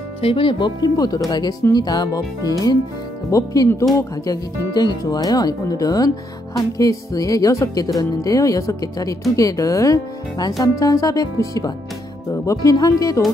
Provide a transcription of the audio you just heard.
자, 이번에 머핀 보도록 하겠습니다. 머핀도 가격이 굉장히 좋아요. 오늘은 한 케이스에 6개 들었는데요. 6개짜리 2개를 13,490원. 머핀 한 개도